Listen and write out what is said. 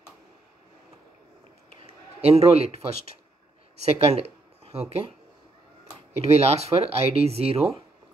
Enroll it first. Second, okay, it will ask for ID 0.